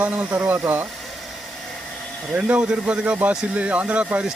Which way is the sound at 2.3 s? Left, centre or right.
Centre.